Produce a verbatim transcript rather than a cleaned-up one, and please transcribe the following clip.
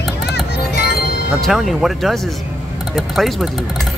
I'm telling you, what it does is it plays with you.